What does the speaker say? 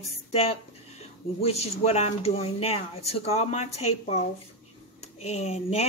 Step, which is what I'm doing now. I took all my tape off, and now